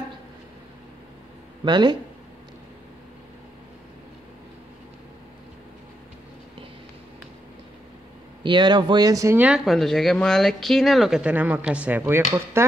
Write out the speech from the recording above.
¿Vale? Y ahora os voy a enseñar cuando lleguemos a la esquina lo que tenemos que hacer. Voy a cortar.